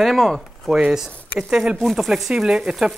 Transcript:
Tenemos, pues, este es el punto flexible, esto es